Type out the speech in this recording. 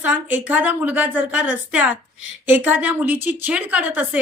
सांग, एखादा मुलगा जर का रस्त्यात एखाद्या मुलीची छेड काढत असेल.